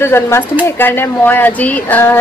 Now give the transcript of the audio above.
জন্মাষ্টমী, সেইকাৰণে মই আজি।